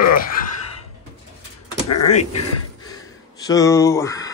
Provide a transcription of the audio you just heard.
All right, so